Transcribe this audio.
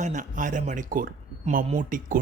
അരമണിക്കൂർ മമ്മൂട്ടി.